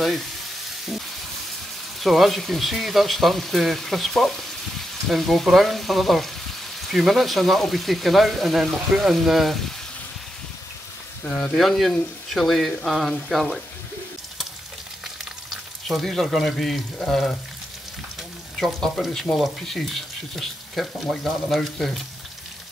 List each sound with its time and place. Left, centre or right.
2.0 s speech: centre
11.2 s speech: left
11.5 s speech: centre
15.9 s speech: centre
18.6 s speech: centre